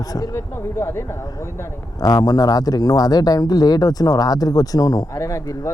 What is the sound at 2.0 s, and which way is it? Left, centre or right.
A man's voice, left.